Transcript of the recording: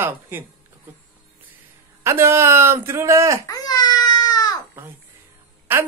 Hin. A nuam ti ru le. A nuam. A.